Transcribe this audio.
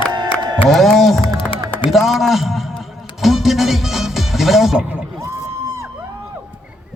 ഓ, ഇതാണ് കൂട്ടിനടി. അതിമനോഹരം.